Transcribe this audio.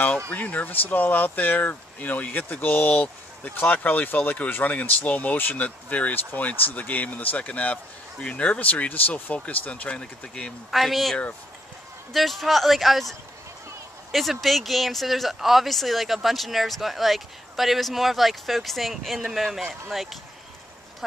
Now, were you nervous at all out there? You know, you get the goal. The clock probably felt like it was running in slow motion at various points of the game in the second half. Were you nervous, or were you just so focused on trying to get the game taken care of? There's probably, like, it's a big game, so there's obviously like a bunch of nerves going, like, but it was more of like focusing in the moment, like.